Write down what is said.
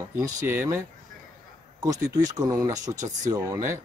Insieme costituiscono un'associazione.